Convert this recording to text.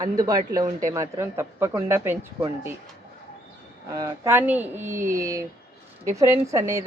అందుబాటులో ఉంటే మాత్రం తప్పకుండా పెంచుకోండి. కానీ ఈ డిఫరెన్స్ అనేది.